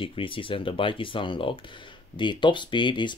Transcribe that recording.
Decreases and the bike is unlocked. The top speed is